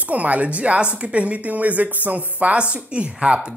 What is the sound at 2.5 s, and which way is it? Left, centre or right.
Speech, right.